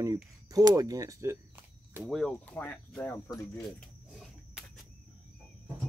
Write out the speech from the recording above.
When you pull against it, the wheel clamps down pretty good.